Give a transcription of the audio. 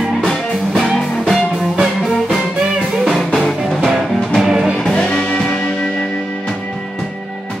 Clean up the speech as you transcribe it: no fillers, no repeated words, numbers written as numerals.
(no speech)